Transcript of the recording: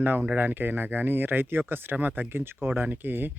ఉండడానికైనా కానీ రైతు యొక్క శ్రమ తగ్గించుకోవడానికి.